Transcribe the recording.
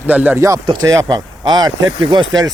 Derler yaptıkça yapan. Eğer tepki gösterirse.